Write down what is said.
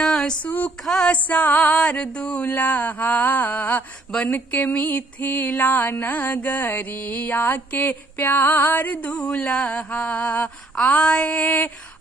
सुख सार दुल्हा, बन के मिथिला नगरिया के प्यार दुल्हा आए।